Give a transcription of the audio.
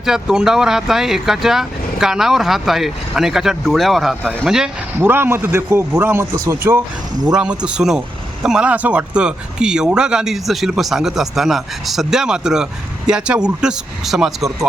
तोंडावर हात आहे, एकाच्या कानावर हात आहे आणि एकाच्या डोळ्यावर हात आहे. म्हणजे बुरा मत देखो, बुरा मत सोचो, बुरा मत सुनो. तर मला असं वाटतं की एवढं गांधीजीचं शिल्प सांगत असताना सध्या मात्र त्याच्या उलटंच समाज करतो.